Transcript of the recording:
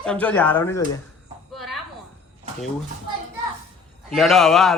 સમજો છે આરવની તો છે એવું લેડો હવે.